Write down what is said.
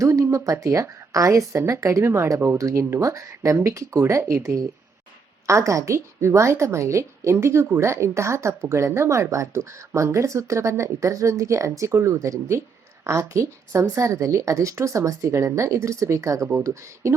ಇದು ನಿಮ್ಮ ಪತಿಯ ಆಯಸ್ಸನ್ನ ಕಡಿಮೆ ಮಾಡಬಹುದು ಎನ್ನುವ ನಂಬಿಕೆ ಕೂಡ ಇದೆ. ಹಾಗಾಗಿ ವಿವಾಹಿತ ಮಹಿಳೆ ಎಂದಿಗೂ ಕೂಡ ಇಂತಹ ತಪ್ಪುಗಳನ್ನು ಮಾಡಬಾರ್ದು. ಮಂಗಳಸೂತ್ರವನ್ನ ಇತರರೊಂದಿಗೆ ಹಂಚಿಕೊಳ್ಳುವುದರಿಂದ ಆಕೆ ಸಂಸಾರದಲ್ಲಿ ಅದೆಷ್ಟೋ ಸಮಸ್ಯೆಗಳನ್ನ ಎದುರಿಸಬೇಕಾಗಬಹುದು. ಇನ್ನು.